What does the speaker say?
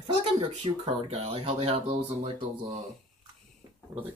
I feel like I'm your cue card guy, like how they have those in like those, what are they